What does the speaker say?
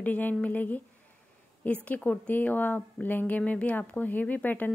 Design मिलेगी। इसकी कुर्ती और लहंगे में भी आपको हेवी पैटर्न।